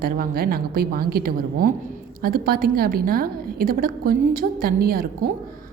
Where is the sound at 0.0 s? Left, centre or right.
Right.